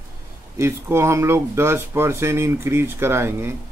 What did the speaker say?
इसको हम लोग 10% इंक्रीज कराएंगे।